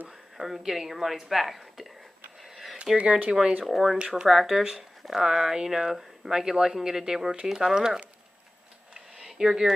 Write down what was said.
are getting your monies back. You're guaranteed one of these orange refractors. You know, might get lucky and get a David Ortiz. I don't know. You're guaranteed.